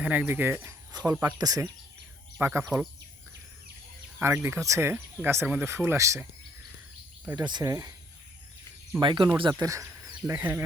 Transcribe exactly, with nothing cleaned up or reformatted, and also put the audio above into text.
এখানে একদিকে ফল পাকতেছে, পাকা ফল, আরেকদিকে হচ্ছে গাছের মধ্যে ফুল আসছে। তো এটা হচ্ছে বাইকোনুর জাতের, দেখেন। আমি।